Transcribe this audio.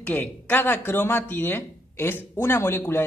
Que cada cromátide es una molécula de